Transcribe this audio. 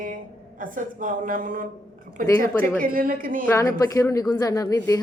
असंच भावना म्हणून आपण देह परिवर्तन. चर्चा केलेलं की नाही एक दिवस? प्राण पखेरू निघून जाणार नाही, देह.